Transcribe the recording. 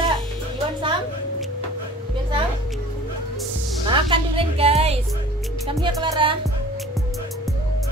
You want some? You want some? Makan durian, guys. Come here, Clara.